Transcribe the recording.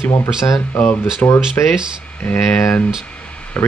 51% of the storage space, and